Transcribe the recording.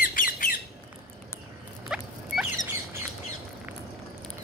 (no speech)